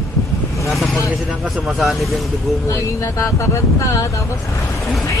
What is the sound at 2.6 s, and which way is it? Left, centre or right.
Speech, left.